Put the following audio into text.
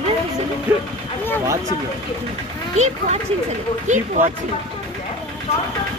வாட்சிங். கீப் வாட்சிங் சொல்லு. கீப் வாட்சிங்.